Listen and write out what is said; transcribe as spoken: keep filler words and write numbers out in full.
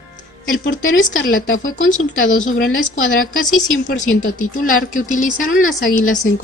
El portero escarlata fue consultado sobre la escuadra casi cien por ciento titular que utilizaron las Águilas en